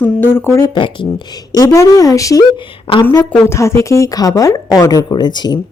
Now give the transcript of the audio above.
সুন্দর করে প্যাকিং। এবারে আসি আমরা কোথা থেকে এই খাবার অর্ডার করেছি।